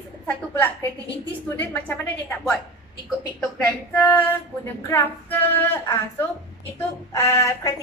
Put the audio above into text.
Satu pula creativity student, macam mana dia nak buat, ikut pictogram ke, guna graph ke. So itu.